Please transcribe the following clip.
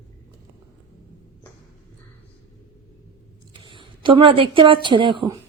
তোমরা দেখতে পাচ্ছ, দেখো।